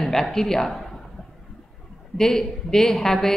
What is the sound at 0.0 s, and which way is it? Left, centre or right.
Speech, centre.